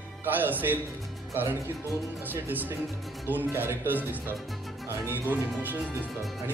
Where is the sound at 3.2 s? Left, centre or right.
Right.